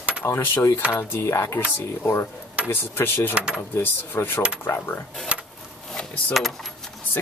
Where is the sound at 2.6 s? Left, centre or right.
Left.